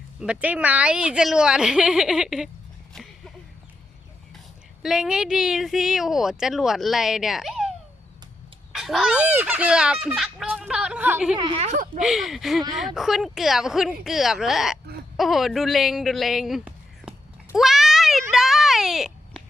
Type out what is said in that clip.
บัดใจไม้ดิจรวด เล็งให้ดีสิ โอ้โหจรวดอะไรเนี่ย อุ้ยเกือบ ปักดวงโดนของแล้ว คุณเกือบ คุณเกือบแล้ว โอ้โห ดูเลงดูเลง ว้าย ได้